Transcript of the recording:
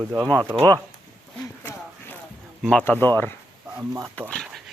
Amator, о! Матадор. Аматор.